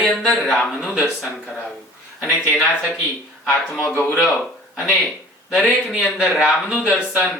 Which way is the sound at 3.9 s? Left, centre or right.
Left.